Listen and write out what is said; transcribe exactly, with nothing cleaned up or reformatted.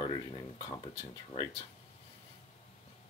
And incompetent, right?